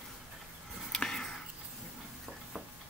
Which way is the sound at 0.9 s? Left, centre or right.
Centre.